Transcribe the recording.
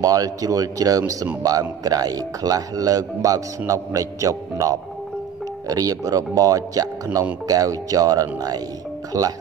បល់ជ្រួលជ្រើមសម្បើមក្រៃ ខ្លះលើកបើកស្នុកដោយចុកដប់ រៀបរបរចាក់ក្នុងកែវចរណៃ ខ្លះ។